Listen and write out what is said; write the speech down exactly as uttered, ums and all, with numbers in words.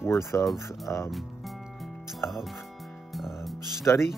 worth of, um, of uh, study.